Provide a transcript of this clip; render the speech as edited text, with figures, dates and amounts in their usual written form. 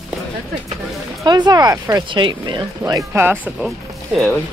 That's expensive. It was all right for a cheap meal, like passable. Yeah, like.